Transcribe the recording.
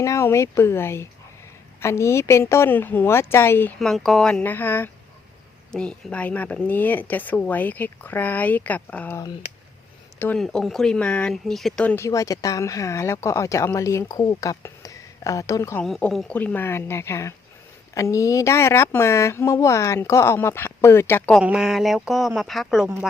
เน่าไม่เปื่อย อันนี้เป็นต้นหัวใจมังกรนะคะ นี่ใบมาแบบนี้จะสวยคล้ายๆกับ ต้นองคุลิมาลนี่คือต้นที่ว่าจะตามหาแล้วก็เอามาเลี้ยงคู่กับ ต้นขององคุลิมาลนะคะ อันนี้ได้รับมาเมื่อวานก็เอามาเปิดจากกล่องมาแล้วก็มาพักลมไว้